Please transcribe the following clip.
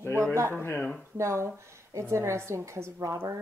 Stay away from him. No, it's interesting because Robert.